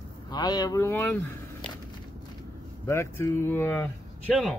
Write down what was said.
Hi everyone, back to channel.